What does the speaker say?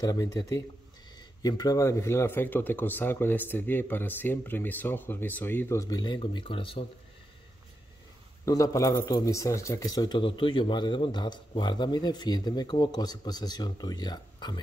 Enteramente a ti. Y en prueba de mi filial afecto te consagro en este día y para siempre mis ojos, mis oídos, mi lengua, mi corazón. En una palabra todo mi ser, ya que soy todo tuyo, Madre de bondad, guárdame y defiéndeme como cosa y posesión tuya. Amén.